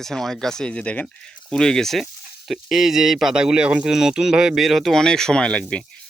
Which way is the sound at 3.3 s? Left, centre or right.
Right.